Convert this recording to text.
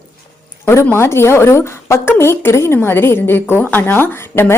ஒரு மாதிரியா ஒரு பக்கமே கிருகின மாதிரி இருந்திருக்கும். ஆனா நம்ம